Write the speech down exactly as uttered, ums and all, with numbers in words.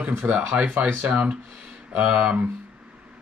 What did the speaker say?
Looking for that hi-fi sound. Um,